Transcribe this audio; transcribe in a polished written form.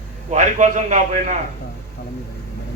వారి కోసం కాకపోయినా.